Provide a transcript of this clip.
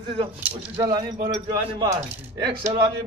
سلامی بالا جوانی ما، یک سلامی.